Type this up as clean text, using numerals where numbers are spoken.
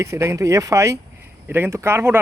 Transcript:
এটা কিন্তু এফআই, এটা কিন্তু কার্বোরেটর।